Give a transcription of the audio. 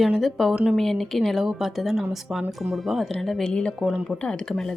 ஆனது பௌர்ணமி அன்னைக்கு நிலவு பார்த்து தான் நாம் சுவாமி கும்பிடுவோம். அதனால் வெளியில் கோலம் போட்டு அதுக்கு மேலே.